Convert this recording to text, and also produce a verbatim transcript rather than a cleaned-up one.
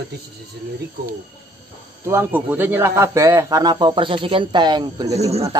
Tuang bubutnya nyerah kabeh karena apa persesi kenteng ben.